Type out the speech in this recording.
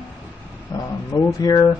Move here.